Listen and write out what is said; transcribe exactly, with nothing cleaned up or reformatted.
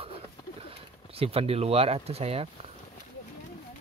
Simpan di luar atuh sayang.